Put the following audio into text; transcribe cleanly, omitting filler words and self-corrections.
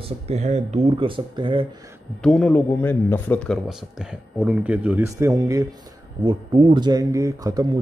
सकते हैं, दूर कर सकते हैं, दोनों लोगों में नफ़रत करवा सकते हैं और उनके जो रिश्ते होंगे वो टूट जाएंगे, ख़त्म हो।